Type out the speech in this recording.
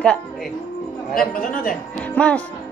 Gak. Ceng, pesen Ceng. Mas.